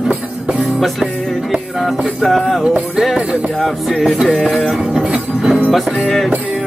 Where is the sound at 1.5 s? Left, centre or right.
Centre.